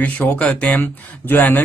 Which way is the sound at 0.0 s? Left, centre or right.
Left.